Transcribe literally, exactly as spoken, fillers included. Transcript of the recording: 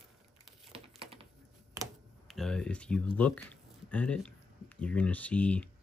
Uh, if you look at it, you're gonna see.